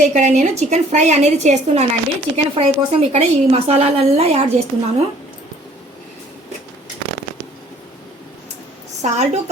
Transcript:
ఇక్కడ నేను chicken fry అనేది చేస్తున్నానండి. చికెన్ ఫ్రై కోసం ఇక్కడ ఈ మసాలాలల్లా యాడ్ చేస్తున్నాను. సాల్ట్,